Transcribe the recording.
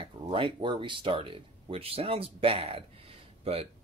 Right where we started, which sounds bad, but